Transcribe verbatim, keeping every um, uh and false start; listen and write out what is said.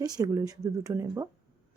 সেগুলো শুধু দুটো নেব।